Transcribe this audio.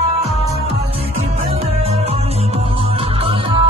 Y prendemos, vamos a.